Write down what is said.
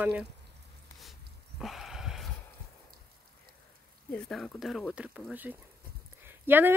Не знаю, куда роутер положить. Я, наверное,